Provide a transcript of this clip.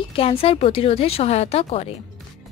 Cancer প্রতিরোধে সহায়তা করে।